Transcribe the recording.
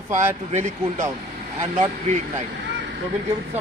Fire to really cool down and not reignite. So we'll give it some.